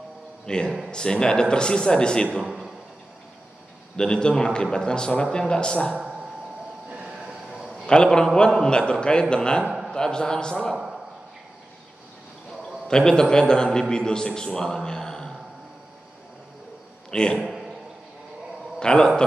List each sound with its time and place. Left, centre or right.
0.5 s a man's voice: centre
2.3 s a man's voice: centre
3.9 s a man's voice: centre
6.9 s a sound: right
7.8 s a man's voice: centre
12.8 s a man's voice: centre
17.1 s a man's voice: centre
17.4 s a sound: centre
18.8 s a man's voice: centre